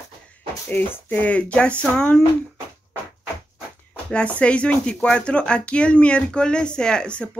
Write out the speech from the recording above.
Ya son las 6:24. Aquí el miércoles se